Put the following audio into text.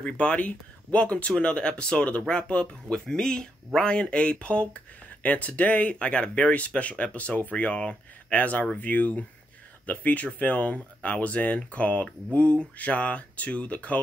Everybody, welcome to another episode of The Wrap Up with me, Ryan A. Polk. And today I got a very special episode for y'all as I review the feature film I was in called Wu Zha to the.